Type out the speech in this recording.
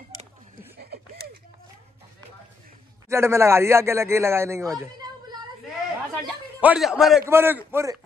जड़ में लगा दिया, आगे लगे लगाने की वजह। और जा, मरे मरे मरे।